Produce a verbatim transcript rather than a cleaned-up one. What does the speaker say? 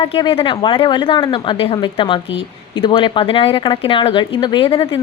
വേദന വളരെ വലുതാണെന്നും അദ്ദേഹം വ്യക്തമാക്കി. ഇതുപോലെ പതിനായിരക്കണക്കിന് ആളുകൾ ഇന്ന് വേദന.